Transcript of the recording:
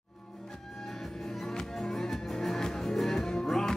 (no speech)